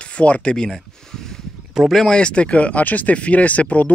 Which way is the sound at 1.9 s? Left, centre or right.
Centre.